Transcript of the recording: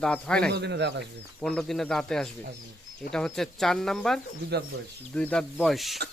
দাঁত হয় নাই, 15 দিনে দাঁত আসবে। 15 দিনে দাঁতে আসবে। এটা হচ্ছে 4 নাম্বার, দুই দাঁত বয়স। দুই দাঁত বয়স।